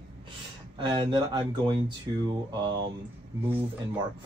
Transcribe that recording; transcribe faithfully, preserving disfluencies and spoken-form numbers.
And then I'm going to um, move and mark.